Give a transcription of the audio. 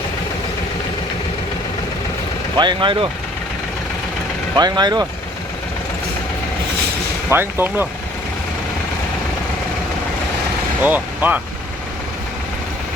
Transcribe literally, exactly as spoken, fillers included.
ไปยังไงด้วย ไปยังไงด้วย ไปตรงด้วย โอ้มา